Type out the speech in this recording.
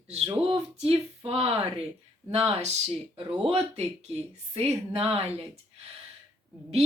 Жовті фари наші ротики сигналять.